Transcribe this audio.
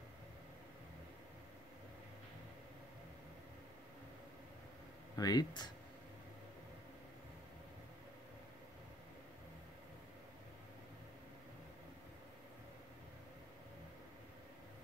Wait.